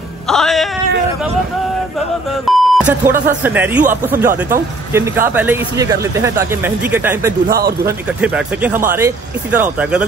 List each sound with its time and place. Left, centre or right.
0.3 s music: centre
2.4 s beep: centre
3.4 s speech: centre
7.4 s speech: right
7.8 s speech: centre